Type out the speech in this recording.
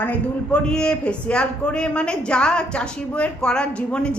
মানে দুল পরিয়ে ফেসিয়াল করে, মানে যা চাষি বউয়ের করার জীবনে।